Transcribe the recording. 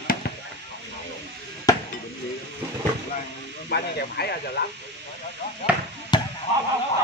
Ba nhân kèo phải giờ lắm.